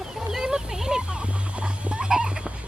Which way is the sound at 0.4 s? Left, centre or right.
Centre.